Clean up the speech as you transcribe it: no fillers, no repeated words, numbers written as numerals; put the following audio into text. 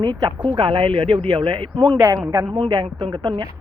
นี่จับคู่กับอะไรเหลือเดี่ยวๆเลยม่วงแดงเหมือนกันม่วงแดงตรงกับต้นเนี้ย